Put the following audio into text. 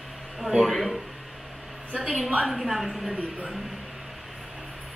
Oreo. Sa tingin mo, anong ginamit nila dito? Ano?